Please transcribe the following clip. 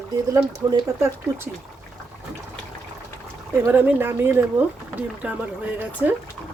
দিয়ে দিলাম ধনে পাতা কুচি। এবার আমি নামিয়ে নেব। ডিমটা আমার হয়ে গেছে।